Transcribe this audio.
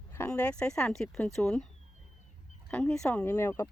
ครั้งแรกใส่3000 ครั้งที่สองยายแมวก็